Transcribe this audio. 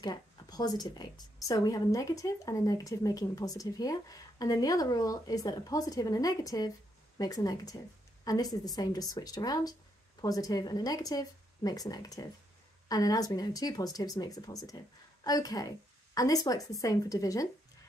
Get a positive 8. So we have a negative and a negative making a positive here. And then the other rule is that a positive and a negative makes a negative. And this is the same, just switched around. Positive and a negative makes a negative. And then, as we know, two positives makes a positive. Okay, and this works the same for division.